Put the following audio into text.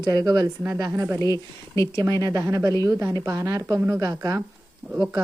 జరగవలసిన దహనబలి. నిత్యమైన దహనబలియు దాని పానార్పణమును గాక ఒక.